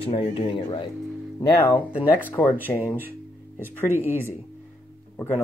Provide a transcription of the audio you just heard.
To know you're doing it right. Now, the next chord change is pretty easy. We're going to